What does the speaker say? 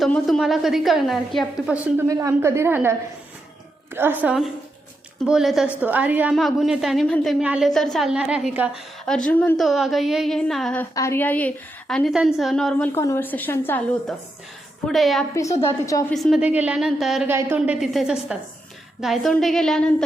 मग तुम्हाला कधी कळणार की आप्पीपासून तुम्ही लांब कधी राहणार, असं बोलत असतो. आर्या मागून येते आणि म्हणते, मी आले तर चालणार आहे का? अर्जुन म्हणतो, अगं ये ये ना आर्या ये. आणि त्यांचं नॉर्मल कॉन्व्हर्सेशन चालू होतं. पुढे आप्पीसुद्धा तिच्या ऑफिसमध्ये गेल्यानंतर गायतोंडे तिथेच असतात. गायतोंडे गेल्यानंतर.